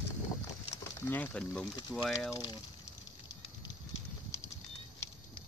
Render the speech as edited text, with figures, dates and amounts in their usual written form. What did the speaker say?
Nhái phình bụng chết queo.